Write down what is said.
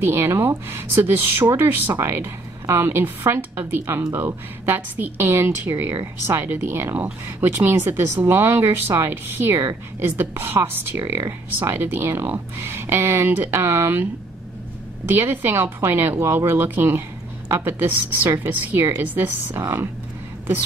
The animal. So this shorter side in front of the umbo, that's the anterior side of the animal, which means that this longer side here is the posterior side of the animal. And the other thing I'll point out while we're looking up at this surface here is this